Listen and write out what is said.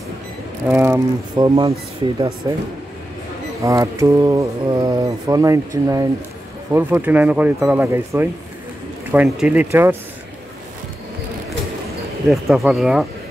4 months feed আছে। আর 499, 449 করি তারা লাগাইছইন, 20 লিটার্স। দেখতা পাররা।